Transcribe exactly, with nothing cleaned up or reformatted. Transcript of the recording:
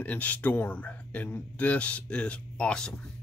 And Storm, and this is awesome.